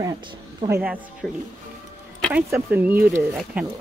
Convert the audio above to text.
Print. Boy, that's pretty. Find something muted. I kind of